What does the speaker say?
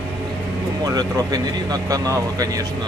Ну, може, трохи нерівна канава, звісно.